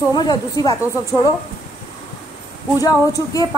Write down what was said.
So much. और दूसरी बात, वो सब छोड़ो, पूजा हो चुकी है।